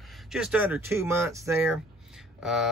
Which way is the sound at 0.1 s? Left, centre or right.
Centre.